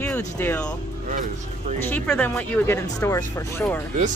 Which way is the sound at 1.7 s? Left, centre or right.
Centre.